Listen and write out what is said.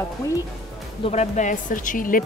Qui dovrebbe esserci le